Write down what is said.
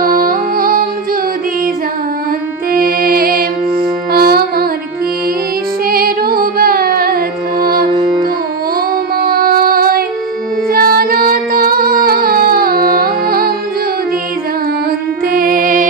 যদি জানতে আমার কিসের ব্যথা, তোমায় জানাতাম যদি জানতে।